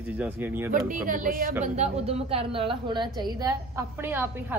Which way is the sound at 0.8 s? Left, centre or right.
Right.